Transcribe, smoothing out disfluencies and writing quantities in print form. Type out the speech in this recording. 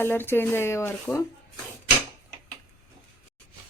Colour change అయ్యే వరకు.